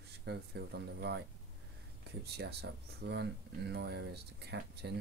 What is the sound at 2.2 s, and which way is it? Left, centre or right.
Speech, right.